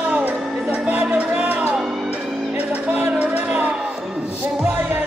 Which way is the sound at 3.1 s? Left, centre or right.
Right.